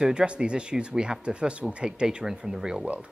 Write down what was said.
To address these issues, we have to first of all take data in from the real world.